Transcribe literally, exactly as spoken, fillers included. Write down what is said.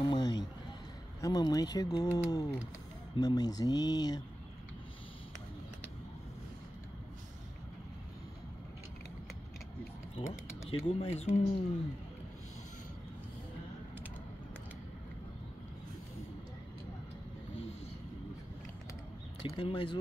Mamãe. A mamãe chegou. Mamãezinha. Ó, chegou mais um. Chegando mais um.